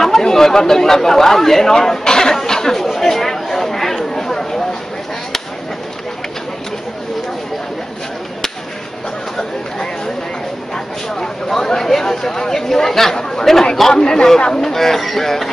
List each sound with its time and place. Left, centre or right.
0.0 s chatter: centre
11.1 s a sound: centre
12.0 s speech: centre
13.1 s chatter: left
13.9 s a man's voice: left